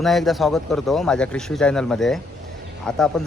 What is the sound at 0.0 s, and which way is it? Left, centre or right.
Speech, centre.